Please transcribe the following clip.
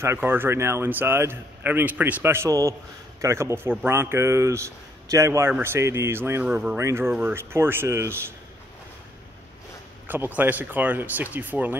5 cars right now inside. Everything's pretty special. Got a couple Ford Broncos, Jaguar, Mercedes, Land Rover, Range Rovers, Porsches, a couple classic cars at 64 Land.